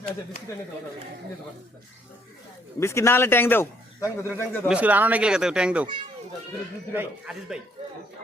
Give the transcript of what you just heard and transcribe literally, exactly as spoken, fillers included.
Biscuit না হলে ট্যাং দাও। বিস্কুট আনো নাকি? ট্যাং দাও।